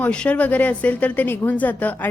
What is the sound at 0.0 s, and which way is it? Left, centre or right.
A woman's voice, centre.